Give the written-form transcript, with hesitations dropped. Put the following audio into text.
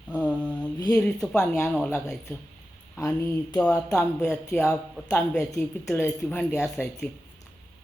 विहिरीचं पाणी आणावं लागायचं आणि तेव्हा तांब्याची, पितळ्याची भांडी असायची.